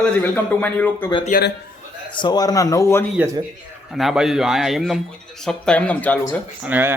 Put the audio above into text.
Welcome to my new vlog. તો ભાઈ, અત્યારે સવારના 9 વાગી ગયા છે અને આ બાજુ જો અહીંયા એમનેમ સપ્તાહ એમનેમ ચાલુ છે અને અહીંયા.